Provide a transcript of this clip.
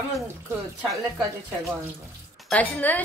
남은 그 잘래까지 제거하는 거야. 맛있는.